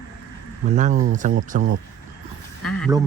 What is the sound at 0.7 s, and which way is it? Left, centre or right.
Speech, right.